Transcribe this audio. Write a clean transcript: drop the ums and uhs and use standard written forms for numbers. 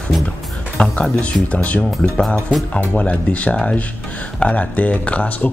Foudre. En cas de surtension, le parafoudre envoie la décharge à la terre grâce au